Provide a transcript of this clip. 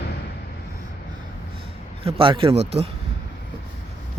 পার্কের মতো।